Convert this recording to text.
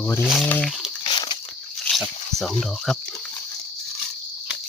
ตัวเด้ ครับ สองดอกครับ